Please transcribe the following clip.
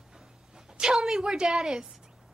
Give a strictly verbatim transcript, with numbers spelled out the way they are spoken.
Tell me where Dad is.